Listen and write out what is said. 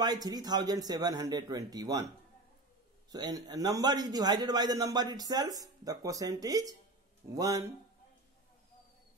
By 3721. So a number is divided by the number itself, the quotient is 1.